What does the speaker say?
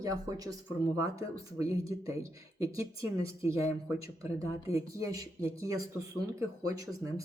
Я хочу сформувати у своїх дітей, які цінності я їм хочу передати, які я стосунки хочу з ним.